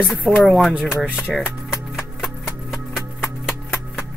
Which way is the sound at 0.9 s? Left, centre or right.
Centre.